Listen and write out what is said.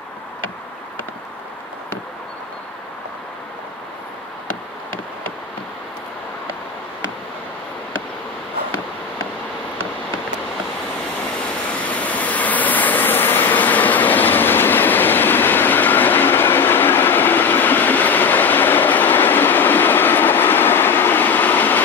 (no speech)